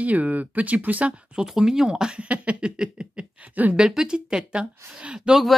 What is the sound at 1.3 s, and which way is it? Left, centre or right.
Speech, centre.